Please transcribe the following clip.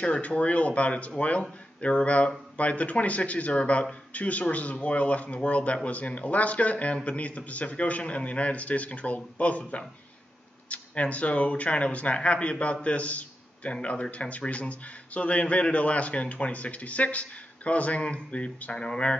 Territorial about its oil. There were about, by the 2060s, there were about two sources of oil left in the world. That was in Alaska and beneath the Pacific Ocean, and the United States controlled both of them. And so China was not happy about this and other tense reasons. So they invaded Alaska in 2066, causing the Sino-American